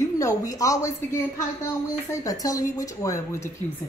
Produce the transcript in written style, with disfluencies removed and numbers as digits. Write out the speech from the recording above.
You know we always begin Python Wednesday by telling you which oil we're diffusing.